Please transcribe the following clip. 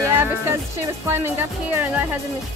Yeah, because she was climbing up here and I had a mistake.